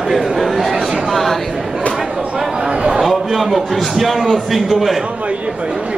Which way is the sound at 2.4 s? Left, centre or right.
Right.